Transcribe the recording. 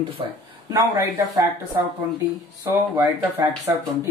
Into 5. Now write the factors of 20. So write the factors of 20.